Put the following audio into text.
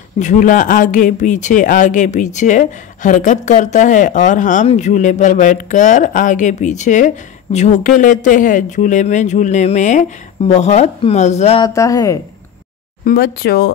झूला आगे पीछे आगे पीछे हरकत करता है और हम झूले पर बैठकर आगे पीछे झोंके लेते हैं। झूले में झूलने में बहुत मज़ा आता है। बच्चों,